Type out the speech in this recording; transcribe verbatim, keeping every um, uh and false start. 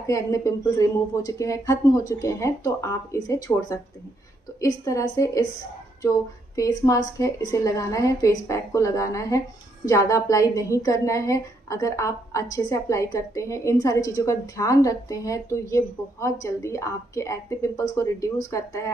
आपके acne pimples remove हो चुके हैं, ख़त्म हो चुके हैं, तो आप इसे छोड़ सकते हैं। तो इस तरह से इस जो फेस मास्क है इसे लगाना है, फेस पैक को लगाना है, ज़्यादा अप्लाई नहीं करना है। अगर आप अच्छे से अप्लाई करते हैं, इन सारी चीज़ों का ध्यान रखते हैं, तो ये बहुत जल्दी आपके एक्ने पिंपल्स को रिड्यूस करता है।